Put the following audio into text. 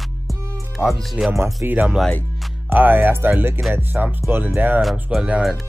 Obviously on my feed, I'm like, all right, I start looking at this. I'm scrolling down.